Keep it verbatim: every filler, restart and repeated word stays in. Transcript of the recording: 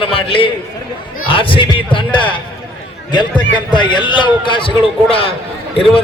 ಮಾಡಲಿ. R C B ತಂಡ ಗೆಲ್ತಕ್ಕಂಥ ಎಲ್ಲ ಅವಕಾಶಗಳು ಕೂಡ ಇರುವ.